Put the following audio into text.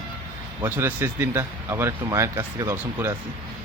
বছরের শেষ দিনটা আবার একটু মায়ের কাছ থেকে দর্শন করে আসি।